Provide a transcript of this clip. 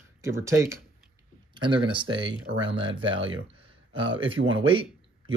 give or take, and they're going to stay around that value. If you want to wait,